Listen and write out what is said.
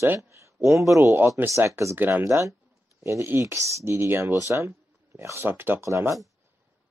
11,68 grammdan endi x deydigan bo'lsam, hisob kitob qilaman.